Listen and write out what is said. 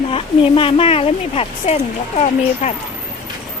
มีมาม่าแล้วมีผัดเส้น แล้วก็มีผัด